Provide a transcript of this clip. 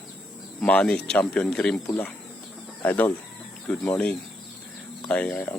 Manny Champion Green Pula. Idol, good morning. Kay